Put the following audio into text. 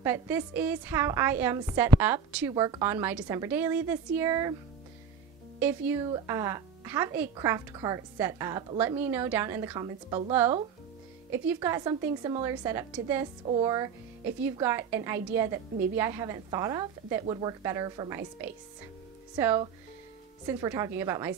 But this is how I am set up to work on my December daily this year. If you have a CraftCart set up, let me know down in the comments below if you've got something similar set up to this, or if you've got an idea that maybe I haven't thought of that would work better for my space. So since we're talking about my